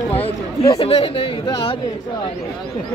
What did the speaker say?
नहीं नहीं, इधर आ जाए, इधर आ जाए।